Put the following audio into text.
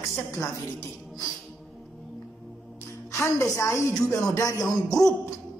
Accepte la vérité. Hande sa yi juuɓe no dari en groupe.